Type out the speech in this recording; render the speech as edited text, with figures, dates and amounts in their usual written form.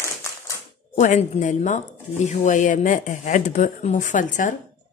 وعندنا الماء اللي هو يا ماء عذب مفلتر.